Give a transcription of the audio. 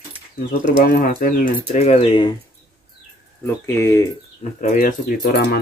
Nosotros vamos a hacer la entrega de lo que nuestra bella suscriptora ha mandado.